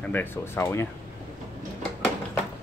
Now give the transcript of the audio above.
Em để số 6 nhé.